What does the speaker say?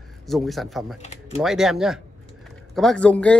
Dùng cái sản phẩm này, lõi đen nhá. Các bác dùng cái.